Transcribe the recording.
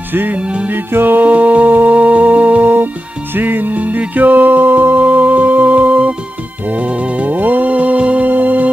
真理教、真理教。お。